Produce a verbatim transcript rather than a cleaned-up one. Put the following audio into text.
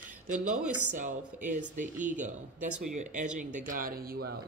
The lowest self is the ego. That's where you're edging the God in you out.